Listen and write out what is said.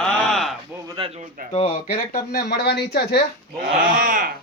હા, બહુ બધા જોરદાર. તો કેરેક્ટરને મળવાની ઈચ્છા છે? હા.